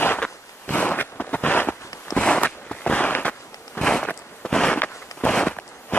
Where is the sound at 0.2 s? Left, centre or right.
Centre.